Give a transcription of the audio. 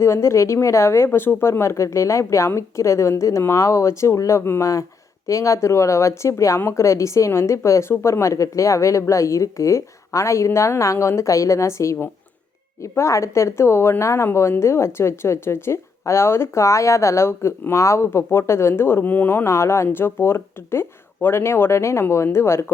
இது வந்து ரெடிமேடாகவே இப்போ சூப்பர் மார்க்கெட்லாம் இப்படி அமுக்கிறது வந்து இந்த மாவை வச்சு உள்ளே தேங்காய் துருவலை வச்சு இப்படி அமுக்கிற டிசைன் வந்து இப்போ சூப்பர் மார்க்கெட்லேயே அவைலபிளாக இருக்குது. ஆனால் இருந்தாலும் நாங்கள் வந்து கையில் தான் செய்வோம். இப்போ அடுத்தடுத்து ஒவ்வொன்றா நம்ம வந்து வச்சு வச்சு வச்சு வச்சு, அதாவது காயாத அளவுக்கு மாவு இப்போ போட்டது வந்து ஒரு 3ஓ 4ஓ 5ஓ போட்டுட்டு உடனே உடனே நம்ம வந்து வறுக்கணும்.